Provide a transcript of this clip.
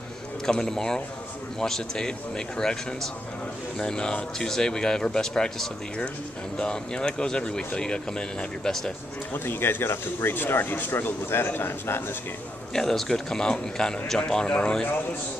Come in tomorrow, watch the tape, make corrections, and then Tuesday we got to have our best practice of the year. And that goes every week, though. You got to come in and have your best day. One thing, you guys got off to a great start. You struggled with that at times, not in this game. Yeah, that was good to come out and kind of jump on them early.